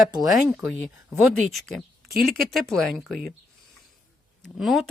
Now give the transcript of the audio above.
Тепленької водички, тільки тепленької. Ну,